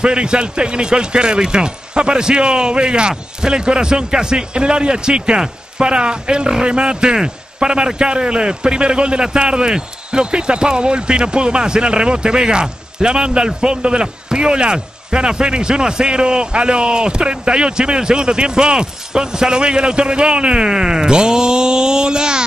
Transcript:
Fénix al técnico el crédito. Apareció Vega en el corazón, casi en el área chica, para el remate, para marcar el primer gol de la tarde. Lo que tapaba Volpi no pudo más en el rebote. Vega la manda al fondo de las piolas. Gana Fénix 1-0 a los 38 y medio del segundo tiempo. Gonzalo Vega, el autor de gol. ¡Golazo!